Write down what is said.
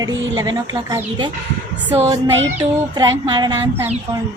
11 ಓ clock ಆಗಿದೆ. So night prank ಮಾಡೋಣ ಅಂತ ಅಂದ್ಕೊಂಡು.